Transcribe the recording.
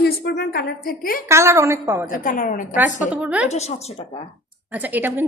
Huge পরিমাণ colour থাকে। Colour অনেক পাওয়া যাবে। কালার অনেক। প্রাইস কত পড়বে? এটা 700 টাকা। আচ্ছা, এটা কিন্তু।